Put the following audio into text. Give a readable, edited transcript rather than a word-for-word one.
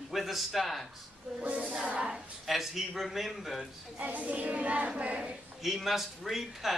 With a start. With a start. As he remembered. As he remembered. He must repay.